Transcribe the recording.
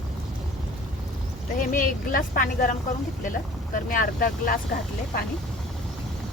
तर हे मी एक ग्लास पाणी गरम करून घेतलेलं, तर मी अर्धा ग्लास घातले पाणी.